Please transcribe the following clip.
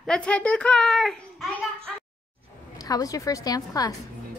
Let's head to the car. How was your first dance class?